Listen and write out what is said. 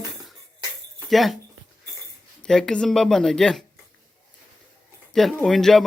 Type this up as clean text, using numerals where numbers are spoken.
Gel. Gel kızım babana gel. Gel oyuncağa.